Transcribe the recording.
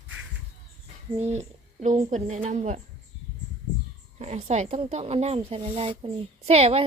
มีลุงเพิ่นแนะนำว่า หาใส่ต้องเอาน้ำใส่หลายๆกว่านี้แช่ไว้